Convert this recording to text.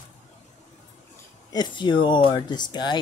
If you're this guy